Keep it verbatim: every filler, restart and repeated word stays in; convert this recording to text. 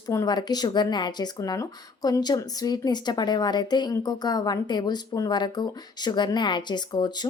Spoon వరకు షుగర్ని add చేసుకున్నాను. కొంచెం స్వీట్ని ఇష్టపడే వారైతే ఇంకొక one table spoon వరకు షుగర్ని యాడ్ చేసుకోవచ్చు.